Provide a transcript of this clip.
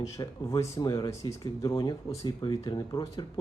Менше восьми російських дронів у свій повітряний простір.